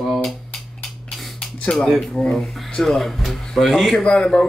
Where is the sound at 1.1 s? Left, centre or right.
Centre.